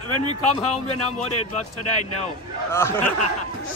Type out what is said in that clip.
When we come home, Vietnam voted, but today no.